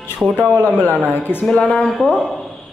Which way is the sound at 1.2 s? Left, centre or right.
Left.